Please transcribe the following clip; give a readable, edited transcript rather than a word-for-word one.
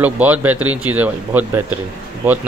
लोग बहुत बेहतरीन चीज़ है भाई, बहुत बेहतरीन, बहुत।